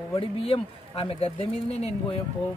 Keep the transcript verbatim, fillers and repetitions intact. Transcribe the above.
వడి బియ్యం ఆమె గద్దె మీదనే నేను పోయే.